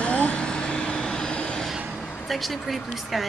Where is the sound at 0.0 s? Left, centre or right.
Left.